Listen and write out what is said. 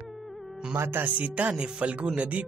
माता सीता ने फल्गु नदी।